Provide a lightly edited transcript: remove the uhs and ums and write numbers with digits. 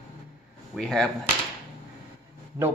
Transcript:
We have no